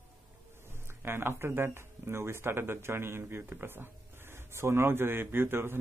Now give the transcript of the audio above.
And after that, we started the journey in View Tiprasa. So norok jodi View Tiprasa.